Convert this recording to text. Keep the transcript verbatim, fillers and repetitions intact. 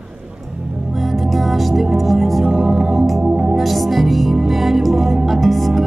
Мы однажды вдвоем наш старинный альбом отыскали.